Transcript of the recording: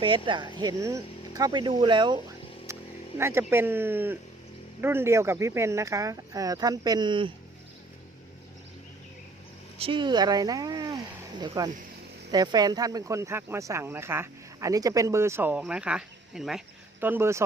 ฟซอ่ะ เห็นเข้าไปดูแล้ว น่าจะเป็น รุ่นเดียวกับพี่เพนนะคะท่านเป็น ชื่ออะไรนะ เดี๋ยวก่อน แต่แฟนท่านเป็นคนทักมาสั่งนะคะ อันนี้จะเป็นเบอร์2นะคะ เห็นไหมต้นเบอร์